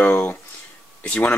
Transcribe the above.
So if you want to